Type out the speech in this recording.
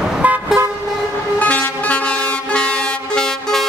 (no speech)